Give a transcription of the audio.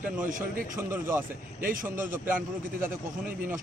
একটা নৈসর্গিক সৌন্দর্য আছে, এই সৌন্দর্য প্রাণ প্রকৃতি যাতে কখনোই বিনষ্ট।